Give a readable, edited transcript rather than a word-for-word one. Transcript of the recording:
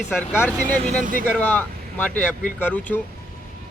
સરકારશ્રીને વિનંતી કરવા માટે અપીલ કરું છું.